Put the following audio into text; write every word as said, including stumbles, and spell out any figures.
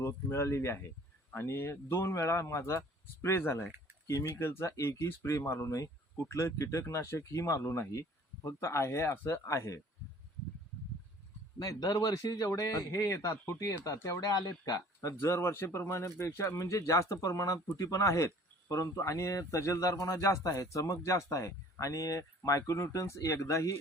Growth मिळालेली आहे आणि दोन वेळा माझा स्प्रे झाला आहे. केमिकलचा एकही स्प्रे मारलो नाही, कुठलं कीटकनाशकही मारलो नाही, फक्त आहे असं आहे. नाही, दरवर्षी जेवढे हे येतात, फुटी येतात, तेवढे आलेत का? जर वर्षाप्रमाणेपेक्षा म्हणजे जास्त प्रमाणात फुटी पण आहेत, परंतु आणि तजेलदारपणा जास्त आहे, चमक जास्त आहे आणि मायक्रोन्यूटन्स एकदाही.